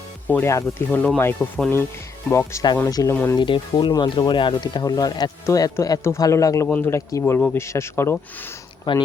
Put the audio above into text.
পড়ে আরতি হলো, মাইক্রোফোনই বক্স লাগানো ছিল মন্দিরে, ফুল মন্ত্র পড়ে আরতিটা হলো। আর এত এত এত ভালো লাগলো বন্ধুরা, কি বলবো, বিশ্বাস করো। মানে।